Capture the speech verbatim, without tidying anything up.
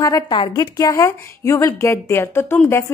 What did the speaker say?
तुम्हारा टारगेट क्या है, you will get there. तो तुम डेफिनेटली।